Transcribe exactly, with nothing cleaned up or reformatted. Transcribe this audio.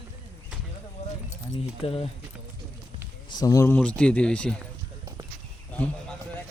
आणि इथं समोर मूर्ती आहे देवीची. हं?